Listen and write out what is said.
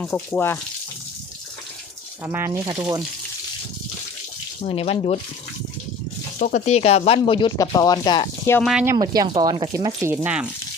กลัวๆประมาณนี้ค่ะทุกคน มื้อนี้วันหยุด ปกติกับวันบ่หยุดกับปะออนกะเที่ยวมาย่ำมื้อเที่ยงปะออนก็สิมาสีดน้ำ